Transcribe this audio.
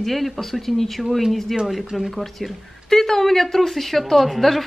По сути, ничего и не сделали, кроме квартиры. Ты-то у меня трус еще тот, даже в